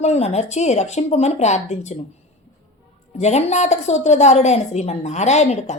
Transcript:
నర్చి రక్షింపమని ప్రార్థించును. జగన్నాటక సూత్రధారుడైన శ్రీమన్నారాయణుడు.